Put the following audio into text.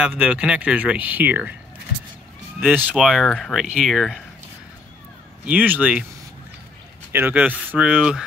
Have the connectors right here. This wire right here, usually it'll go through